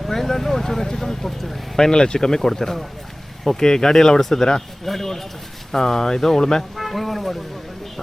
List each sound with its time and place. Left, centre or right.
0.1 s speech: centre
5.7 s speech: centre
6.7 s a sound: centre